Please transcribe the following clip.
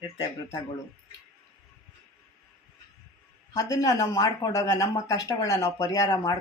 ಇರುತ್ತೆ ವ್ರತಗಳು. ಅದನ್ನು ನಾವು ಮಾಡಿಕೊಂಡಾಗ ನಮ್ಮ ಕಷ್ಟಗಳನ್ನ ನಾವು ಪರಿಹಾರ.